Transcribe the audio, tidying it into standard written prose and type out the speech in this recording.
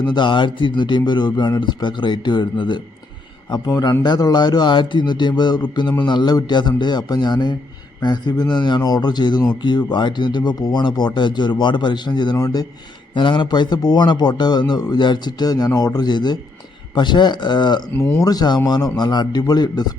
വരുന്നത് 1250 രൂപയാണ് ഡിസ്പ്ലേക്ക് റേറ്റ് വരുന്നത്. അപ്പോൾ 2900 1250 റുപ്യ നമ്മൾ നല്ല വ്യത്യാസമുണ്ട്. അപ്പം ഞാൻ മാക്സിബിൽ നിന്ന് ഞാൻ ഓർഡർ ചെയ്ത് നോക്കി. 1250 പോവാണ് പോട്ടെ വെച്ച് ഒരുപാട് പരിശ്രമം ചെയ്തതുകൊണ്ട് ഞാനങ്ങനെ പൈസ പോവാണ് പോട്ടെ എന്ന് വിചാരിച്ചിട്ട് ഞാൻ ഓർഡർ ചെയ്ത്. പക്ഷേ 100% നല്ല അടിപൊളി.